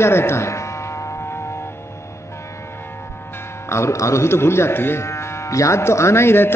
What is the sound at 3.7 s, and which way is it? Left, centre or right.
Speech, left.